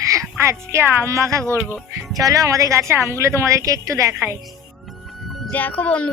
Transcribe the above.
আজকে আম মাখা করব। চলো আমাদের গাছে আমগুলো তোমাদেরকে একটু দেখাই। দেখো বন্ধু।